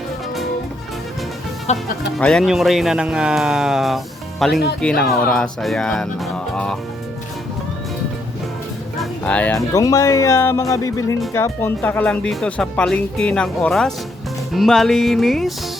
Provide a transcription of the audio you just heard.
Ayan yung reyna ng palengke ng Oras. Ayan, oo. Ayan, kung may mga bibilhin ka, punta ka lang dito sa palengke ng Oras. Malinis.